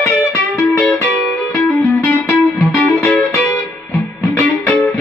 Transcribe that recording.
(no speech)